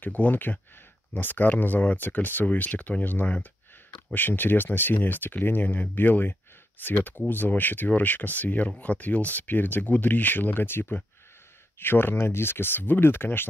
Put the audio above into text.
Гонки. Наскар называются кольцевые, если кто не знает. Очень интересное синее остекление у него, белый цвет кузова, четверочка сверху, Hot Wheels спереди, Гудричи, логотипы, черные диски. Выглядит, конечно,